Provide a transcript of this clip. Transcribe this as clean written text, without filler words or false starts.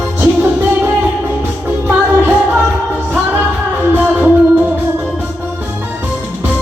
지금 내게 말을 해봐 사랑한다고.